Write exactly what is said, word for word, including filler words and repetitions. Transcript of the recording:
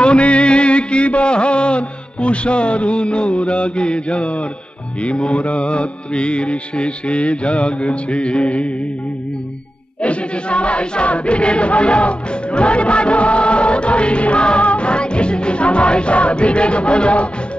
মনে কি বাহার উষার অনুরাগে যার হিমরাত্রির শেষে জাগছে। এসেছে সময় সব বিভেদ হলো, রোদ বাঁধো তৈরি হও। এসেছে সময় সব বিভেদ হলো।